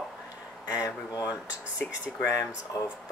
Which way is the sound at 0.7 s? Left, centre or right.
Left.